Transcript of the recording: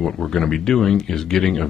What we're going to be doing is getting a